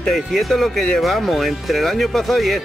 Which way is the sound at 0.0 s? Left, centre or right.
Centre.